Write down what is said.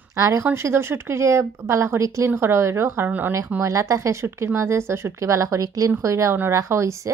আর এখন শীতল শুটকিরে বালা করি ক্লিন করা অইরো, কারণ অনেক ময়লা থাকে শুটকির মাঝে, তো শুটকি বালা করি ক্লিন কইরা অনো রাখা অইছে।